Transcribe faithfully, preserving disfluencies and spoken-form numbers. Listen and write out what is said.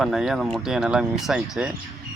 நெய்யும் அந்த முட்டையும் நல்லா மிக்ஸ் ஆகிடுச்சு.